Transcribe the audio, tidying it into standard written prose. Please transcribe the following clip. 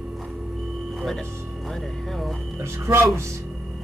Why the hell? There's crows!